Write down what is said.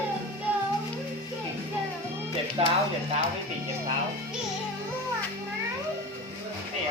เจ็บเท้าเจ็บเท้าไม่ติเจ็บเท้า สีม่วงไหม นี่